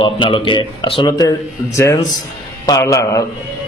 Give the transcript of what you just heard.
আপোনালোকে। আচলতে gents parlour.